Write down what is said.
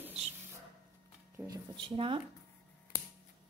Que eu já vou tirar.